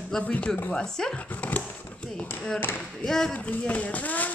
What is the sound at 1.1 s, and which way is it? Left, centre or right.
Speech, left.